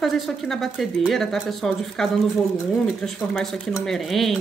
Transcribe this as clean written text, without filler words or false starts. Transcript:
Fazer isso aqui na batedeira, tá, pessoal? De ficar dando volume, transformar isso aqui num merengue.